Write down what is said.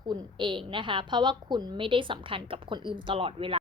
คุณเองนะคะ เพราะว่าคุณไม่ได้สำคัญกับคนอื่นตลอดเวลา